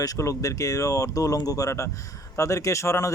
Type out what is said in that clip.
বয়স্ক লোকদেরকে অর্ধ উলঙ্গ করাটা, তাদেরকে সরানো।